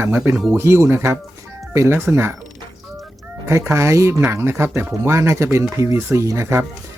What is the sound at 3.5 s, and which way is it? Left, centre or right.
Speech, right.